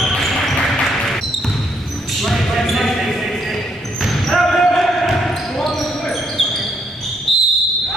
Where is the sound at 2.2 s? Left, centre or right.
Centre.